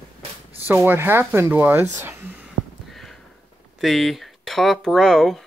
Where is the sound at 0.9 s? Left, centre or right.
Right.